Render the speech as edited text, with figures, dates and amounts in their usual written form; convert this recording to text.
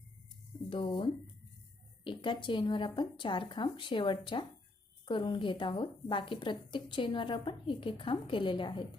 2, एका चेनवर आपण 4 खांब शेवटच्या करून घेत आहोत. बाकी प्रत्येक चेनवर आपण एक एक खांब केलेले आहेत.